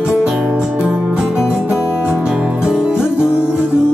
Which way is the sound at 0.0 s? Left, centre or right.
Centre.